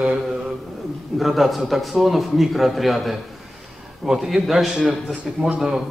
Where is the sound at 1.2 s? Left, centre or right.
Centre.